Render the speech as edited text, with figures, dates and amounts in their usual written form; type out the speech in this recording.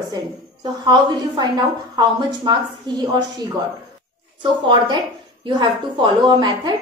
So how will you find out how much marks he or she got? So for that you have to follow a method.